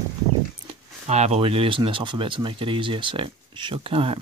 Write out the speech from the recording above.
I have already loosened this off a bit to make it easier, so it should come out.